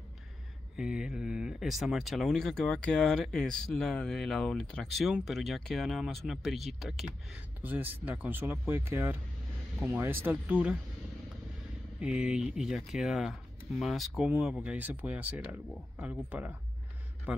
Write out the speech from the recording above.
Esta marcha. La única que va a quedar es la de la doble tracción, pero ya queda nada más una perillita aquí. Entonces la consola puede quedar como a esta altura y ya queda más cómoda porque ahí se puede hacer algo para.